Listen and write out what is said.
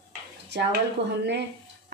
चावल को हमने।